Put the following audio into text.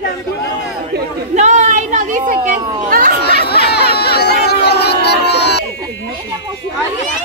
No, ahí no dice que.